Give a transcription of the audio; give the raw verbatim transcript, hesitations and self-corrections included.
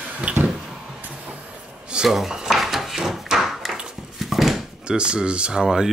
So this is how I